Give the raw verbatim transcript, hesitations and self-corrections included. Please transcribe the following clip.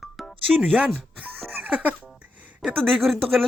Sino yan? Ito, di ko rin to kilala.